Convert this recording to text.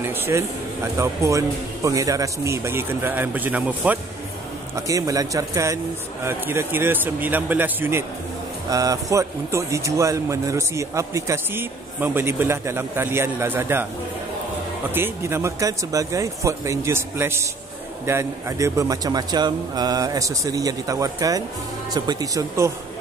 Connection ataupun pengedar rasmi bagi kenderaan berjenama Ford. Okey, melancarkan kira-kira 19 unit Ford untuk dijual menerusi aplikasi membeli belah dalam talian Lazada. Okey, dinamakan sebagai Ford Ranger Splash dan ada bermacam-macam aksesori yang ditawarkan seperti contoh.